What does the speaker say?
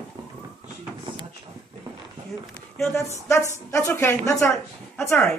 She is such a bitch. You know, that's okay. That's all right. That's all right.